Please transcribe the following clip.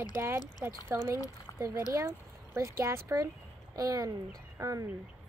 Dad that's filming the video with Gaspard, and.